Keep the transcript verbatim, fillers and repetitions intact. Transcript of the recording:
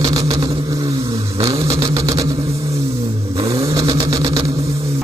(no speech)